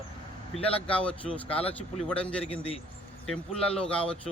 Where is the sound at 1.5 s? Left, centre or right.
Left.